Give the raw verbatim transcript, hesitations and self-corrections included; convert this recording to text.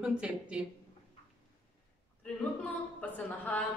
Koncepti. Trenutno pa se nahajamo.